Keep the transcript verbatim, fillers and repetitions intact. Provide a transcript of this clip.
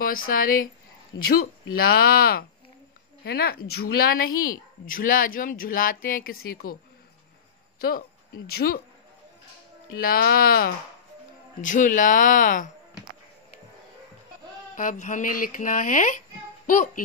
बहुत सारे। झूला है ना, झूला नहीं झूला, जो हम झुलाते हैं किसी को, तो झूला झूला। अब हमें लिखना है।